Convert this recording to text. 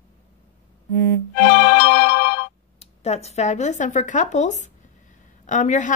That's fabulous. And for couples, your